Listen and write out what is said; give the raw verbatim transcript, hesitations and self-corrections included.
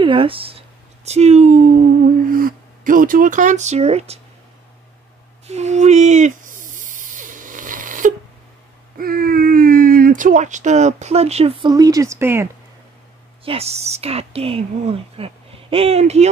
Us to go to a concert with mm, to watch the Pledge of Allegiance band. Yes, god dang, holy crap. And he